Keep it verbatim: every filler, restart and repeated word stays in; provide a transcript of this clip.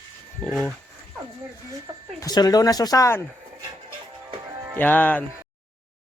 Oo. Pasuldo na, Susan. Yan.